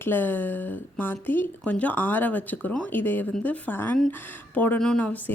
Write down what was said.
மாற்றி கொஞ்சம் ஆற வச்சுக்கிறோம். இதை வந்து ஃபேன் போடணும்னு அவசியம்.